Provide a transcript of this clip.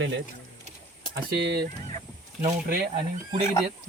आहेत असे 9 ट्रे आणि पुढे किती आहेत?